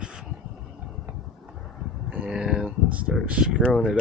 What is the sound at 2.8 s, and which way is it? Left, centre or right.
Speech, centre.